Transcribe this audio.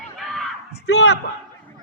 Степа!